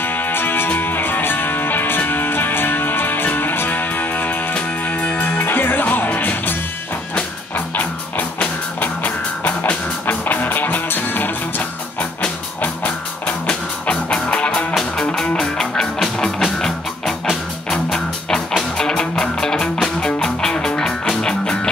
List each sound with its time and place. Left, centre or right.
0.0 s music: left
4.6 s music: left
5.4 s music: left
7.5 s music: left
8.4 s music: left
13.8 s music: left
14.7 s music: centre